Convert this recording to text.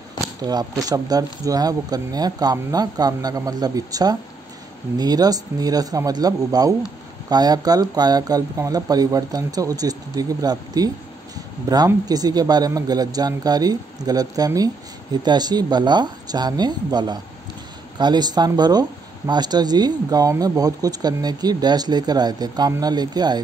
तो आपको शब्दार्थ जो है वो करने हैं। कामना, कामना का मतलब इच्छा। नीरस, नीरस का मतलब उबाऊ। कायाकल्प, कायाकल्प का मतलब परिवर्तन से उच्च स्थिति की प्राप्ति। भ्रम, किसी के बारे में गलत जानकारी, गलतफहमी। हितैषी, भला चाहने वाला। खाली स्थान भरो। मास्टर जी गांव में बहुत कुछ करने की डैश लेकर आए थे, कामना लेके आए।